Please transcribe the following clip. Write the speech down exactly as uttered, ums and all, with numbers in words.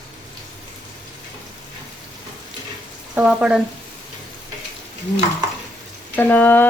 तवा पडन. त्याला.